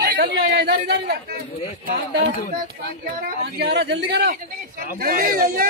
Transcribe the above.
चल यहाँ इधर इधर इधर। 5-10 5-11 जल्दी करो, जल्दी जल्दी।